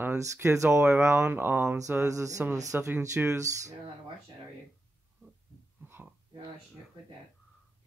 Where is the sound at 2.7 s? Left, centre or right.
Right.